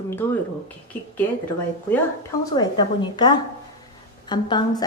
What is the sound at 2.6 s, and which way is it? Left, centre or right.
A woman's voice, centre.